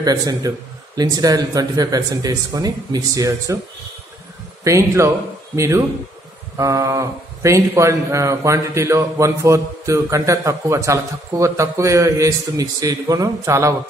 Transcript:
Percent linseed oil 25% వేసుకొని mix చేయవచ్చు. పెయింట్లో మీరు పెయింట్ క్వాంటిటీలో 1/4 కంటే తక్కువ, చాలా తక్కువ వేస్తూ మిక్స్ చేయడం చాలా ఉత్తమం.